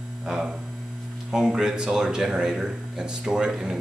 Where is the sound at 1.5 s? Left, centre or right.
Centre.